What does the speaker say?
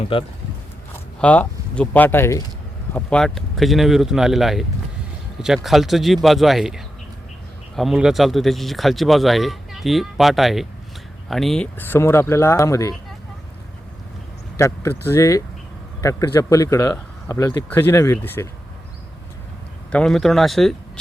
सांगतात. हा जो पाट आहे हा पाट खजिना विहिरीतून आलेला आहे. याच्या खालचं जी बाजू आहे, हा मुलगा चालतो त्याची जी खालची बाजू आहे ती पाट आहे आणि समोर आपल्याला मध्ये ट्रॅक्टरच्या पलीकडं आपल्याला ते खजिना विहीर दिसेल. त्यामुळे मित्रांनो, असे.